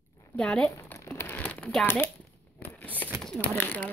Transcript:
Got it. Got it. No, I don't got it.